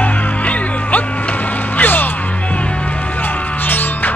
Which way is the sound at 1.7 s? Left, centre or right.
Left.